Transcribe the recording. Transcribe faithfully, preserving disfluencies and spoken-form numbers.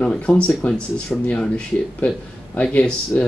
Consequences from the ownership, but I guess. Uh,